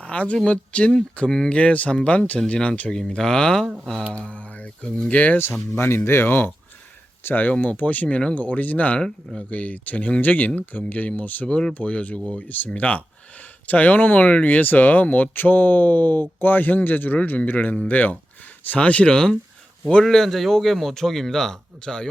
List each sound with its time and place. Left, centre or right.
0.0 s speech: left
3.2 s a man's voice: centre
4.1 s speech: left
5.7 s speech: left
7.3 s speech: left
8.4 s speech: left
9.0 s a man's voice: centre
9.5 s speech: left
11.4 s speech: centre
11.7 s speech: left
20.1 s a man's voice: centre